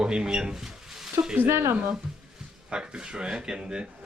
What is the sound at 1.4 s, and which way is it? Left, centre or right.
Speech, right.